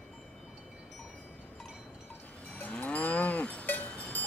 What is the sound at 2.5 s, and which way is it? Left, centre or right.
Cattle, left.